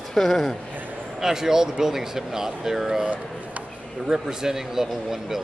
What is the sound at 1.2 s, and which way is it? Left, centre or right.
Speech, centre.